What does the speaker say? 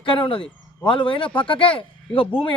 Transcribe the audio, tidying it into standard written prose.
ఇక్కడనే ఉన్నది. వాళ్ళు పోయిన పక్కకే ఇంకో భూమి.